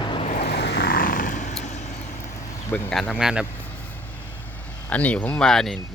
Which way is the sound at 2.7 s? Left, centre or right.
Left.